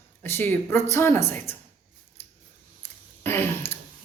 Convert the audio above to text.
अशी प्रोत्साहन असायचं.